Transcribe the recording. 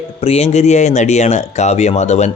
പ്രിയങ്കരിയായ നടിയാണ് കാവ്യ മാധവൻ.